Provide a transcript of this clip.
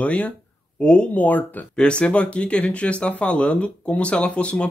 Ou morta. Perceba aqui que a gente já está falando como se ela fosse uma